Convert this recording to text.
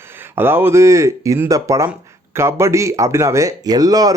அதாவது இந்த படம் கபடி அப்படின்னாவே எல்லாருக்கும்.